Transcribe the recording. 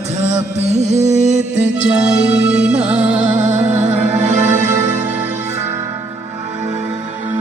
পেতে চাই না।